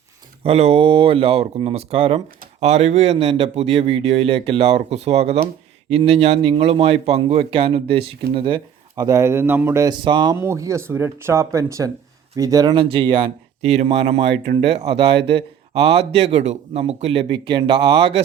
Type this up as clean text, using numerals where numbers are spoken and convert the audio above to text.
Hello, എല്ലാവർക്കും നമസ്കാരം. അറിവ് എന്ന എന്റെ പുതിയ വീഡിയോയിലേക്ക് എല്ലാവർക്കും സ്വാഗതം. ഇന്ന് ഞാൻ നിങ്ങളുമായി പങ്കുവയ്ക്കാൻ ഉദ്ദേശിക്കുന്നത്, അതായത് നമ്മുടെ സാമൂഹിക സുരക്ഷാ പെൻഷൻ വിതരണം ചെയ്യാൻ തീരുമാനമായിട്ടുണ്ട്. അതായത് ആദ്യ ഗഡു നമുക്ക് ലഭിക്കേണ്ട ആകെ